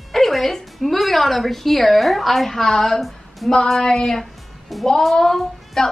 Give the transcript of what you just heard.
Anyways, moving on over here, I have my wall that